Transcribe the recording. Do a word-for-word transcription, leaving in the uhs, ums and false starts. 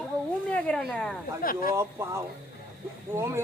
இவன் ஊமையாகிறானே. ஐயோ பாவம், ஓமி.